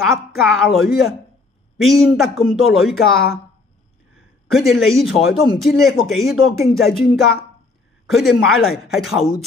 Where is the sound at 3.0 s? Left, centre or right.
Left.